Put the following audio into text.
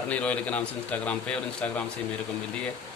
Royal के नाम से इंस्टाग्राम पे, और इंस्टाग्राम से मेरे को मिली है।